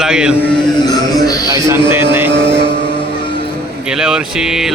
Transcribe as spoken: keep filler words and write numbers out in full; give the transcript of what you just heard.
लागेल, काही सांगता येत नाही. गेल्या वर्षी.